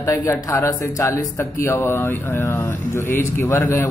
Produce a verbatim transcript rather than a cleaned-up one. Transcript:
है कि अठारह से चालीस तक की जो एज के वर्ग है।